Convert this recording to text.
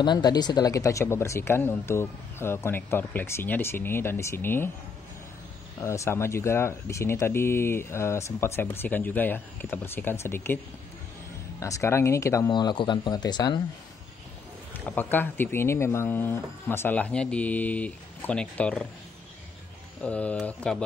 Teman, tadi setelah kita coba bersihkan untuk konektor fleksinya di sini dan di sini, sama juga di sini tadi sempat saya bersihkan juga ya, kita bersihkan sedikit. Nah, sekarang ini kita mau lakukan pengetesan apakah TV ini memang masalahnya di konektor kabel.